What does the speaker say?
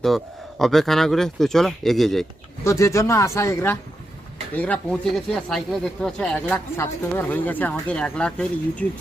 তো অপেক্ষা না করে তো চলো এগিয়ে যাই। তো যে জন্য আসা এগরা পৌঁছে গেছি। আর সাইকেলে দেখতে পাচ্ছ 1 লাখ সাবস্ক্রাইবার হয়ে গেছে আমাদের 1 লাখের ইউটিউব।